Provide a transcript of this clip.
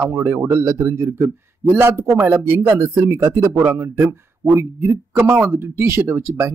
அவங்களுடைய உடல்ல தெரிஞ்சிருக்கு. எல்லாத்துக்கும் மேல எங்க அந்த சிறுமி கத்திட போறாங்கன்ட்டு ஒரு இறுக்கமா வந்துட்டு டிஷர்ட்டை வச்சு.